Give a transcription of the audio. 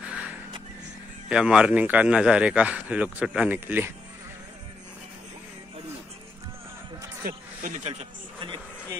या मॉर्निंग का नज़ारे का लुत्फ़ उठाने के लिए। चल चल चल।